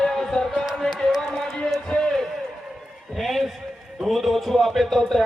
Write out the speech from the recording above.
સરકારને કહેવા માંગીએ છીએ, ભેંસ દૂધ ઓછું આપે તો.